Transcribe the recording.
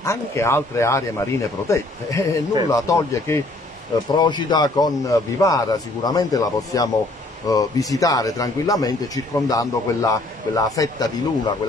Anche altre aree marine protette, nulla toglie che Procida con Vivara sicuramente la possiamo visitare tranquillamente circondando quella fetta di luna,